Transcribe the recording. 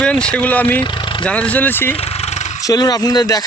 সেগুলো আমি জানাতে চলেছি। চলুন আপনাদের দেখা।